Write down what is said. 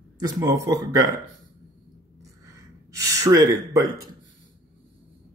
This motherfucker got shredded bacon.